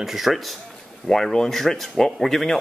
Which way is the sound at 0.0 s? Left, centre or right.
Centre.